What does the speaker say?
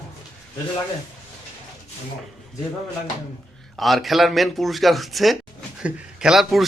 এটা লাগে যেভাবে লাগে। আর খেলার মেন পুরস্কার হচ্ছে, খেলার পুরস্কার।